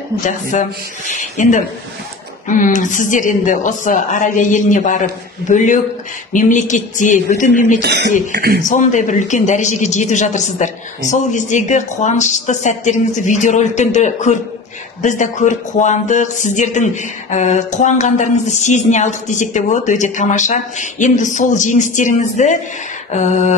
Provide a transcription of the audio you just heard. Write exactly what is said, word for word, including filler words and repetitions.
Жақсы. Енді м, сіздер енді осы Арабия еліне барып, бөлек мемлекетте, бөтен мемлекетте сондай бір үлкен дәрежеге жетіп жатырсыздар. Сол кездегі қуанышты сәттеріңізді видеороликтен де көріп, біз де көріп қуандық, сіздердің ә, қуанғандарыңызды сезіне алдық десек те болады, өте тамаша. Енді сол жеңістеріңізді ә,